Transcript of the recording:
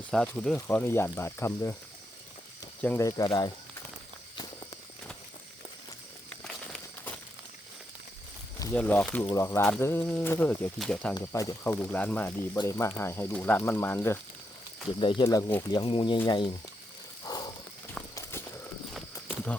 สาธุเด้อขออนุญาตบาดคำเด้อ จังใดก็ได้ อย่าหลอกลูกหลอกหลานเด้อเจ้าที่เจ้าทางเจ้าป่าเจ้าเข้าลูกหลานมาดีบ่ได้มาหายให้ลูกหลานมันมานเด้อ อยากได้เฮ็ดละโงกเหลียงหมูใหญ่ๆ ดอ